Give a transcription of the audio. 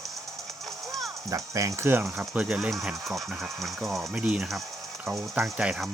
ดัดแปลงเครื่องนะครับ เพื่อจะเล่นแผ่นกรอบนะครับ มันก็ไม่ดีนะครับ เขาตั้งใจทำ